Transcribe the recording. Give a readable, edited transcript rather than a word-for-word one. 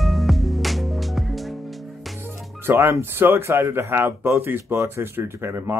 So I'm so excited to have both these books, History of Japan and